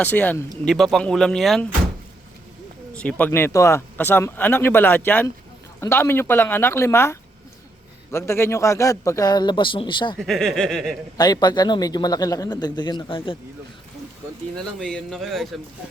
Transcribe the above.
Kasi yan, hindi ba pang ulam niyo yan? Sipag nito ah. Kasama, anak niyo ba lahat yan? Ang dami niyo palang anak, lima. Dagdagan niyo kagad pagkalabas ng isa. Ay pag ano, medyo malaki-laki na, dagdagan na kagad. Konti na lang, may ano na kayo. Isang